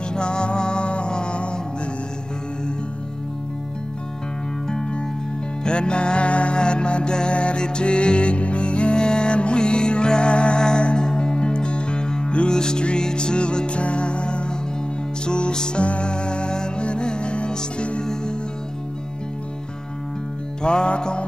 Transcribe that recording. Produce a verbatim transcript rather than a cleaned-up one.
On the hill. At night my daddy take me and we ride through the streets of a town so silent and still. Park on.